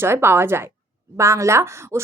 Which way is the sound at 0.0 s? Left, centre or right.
Right.